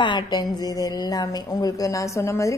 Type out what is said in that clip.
Patterns இது எல்லாமே உங்களுக்கு நான் சொன்ன மாதிரி.